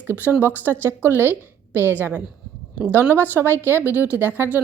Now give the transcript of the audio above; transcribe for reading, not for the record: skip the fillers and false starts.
Description বক্সটা check করলেই পেয়ে যাবেন। ধন্যবাদ সবাইকে ভিডিওটি দেখার জন্য।